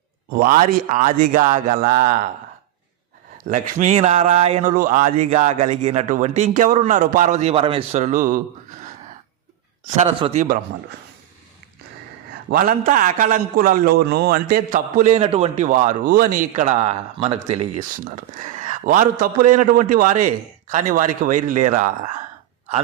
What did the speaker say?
వారి ఆదిగా గల లక్ష్మీనారాయణులు ఆదిగా కలిగినటువంటి ఇంకెవరున్నారు? పార్వతీ పరమేశ్వరులు, సరస్వతి బ్రహ్మలు. వాళ్ళంతా అకళంకులలోనూ అంటే తప్పు లేనటువంటి వారు అని ఇక్కడ మనకు తెలియజేస్తున్నారు. వారు తప్పు లేనటువంటి వారే, కానీ వారికి వైరి లేరా?